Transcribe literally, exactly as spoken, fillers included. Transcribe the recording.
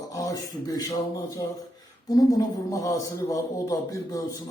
A üstü beş alınacaq. Bunun buna vurma hasili var. O da bir bölsün.